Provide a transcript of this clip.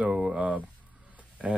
So,